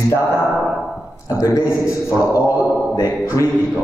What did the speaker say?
Data are the basis for all the critical.